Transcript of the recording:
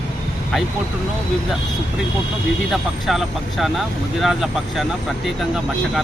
హైకోర్టులో వివిధ, సుప్రీంకోర్టులో వివిధ పక్షాల పక్షాన, ముదిరాజుల పక్షాన, ప్రత్యేకంగా మత్స్యకారుల.